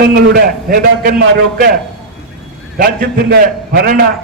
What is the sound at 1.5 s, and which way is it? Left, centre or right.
Speech, right.